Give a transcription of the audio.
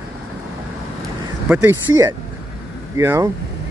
But they see it, you know?